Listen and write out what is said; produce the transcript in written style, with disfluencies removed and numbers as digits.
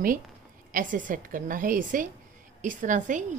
हमें ऐसे सेट करना है इसे इस तरह से।